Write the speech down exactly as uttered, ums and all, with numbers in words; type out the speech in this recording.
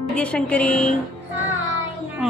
Shankari.